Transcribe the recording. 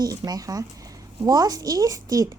อีกไหมคะ What is this?